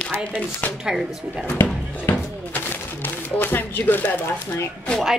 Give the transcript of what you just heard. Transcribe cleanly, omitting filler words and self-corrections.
I have been so tired this week, I don't know why. But what time did you go to bed last night? Well, I